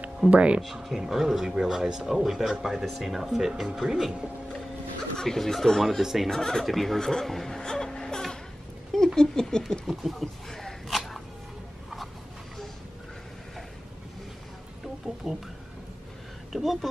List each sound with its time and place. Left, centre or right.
0.3 s speech: right
0.8 s speech: centre
5.1 s speech: centre
7.0 s music: centre
8.9 s speech: centre
9.8 s speech: centre
10.2 s speech: centre
10.9 s music: centre
15.0 s music: right
16.5 s speech: centre